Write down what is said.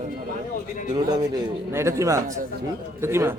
দুটোটা মিলে। না, এটা কি মাছ? এটা কি মাছ?